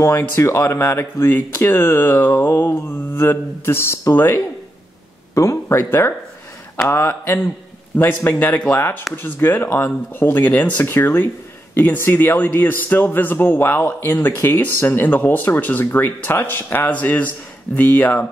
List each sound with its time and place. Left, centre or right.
0.4 s a man's voice: left